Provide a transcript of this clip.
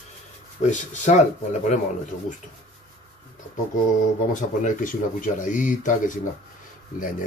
Pues sal, pues le ponemos a nuestro gusto. Tampoco vamos a poner que si una cucharadita, que si no. Le añadimos.